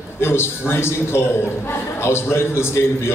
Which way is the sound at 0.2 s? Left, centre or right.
Left.